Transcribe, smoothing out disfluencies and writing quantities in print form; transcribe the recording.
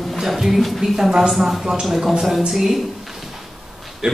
Vítam vás na tlačovej konferencii.